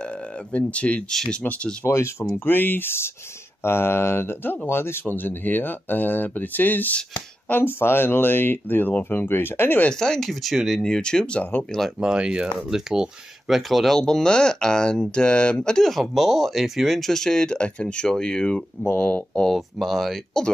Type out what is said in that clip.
Vintage His Master's Voice from Greece. And I don't know why this one's in here, but it is. And finally, the other one from Greece. Anyway, thank you for tuning in, YouTubes. I hope you like my little record album there. And I do have more. If you're interested, I can show you more of my other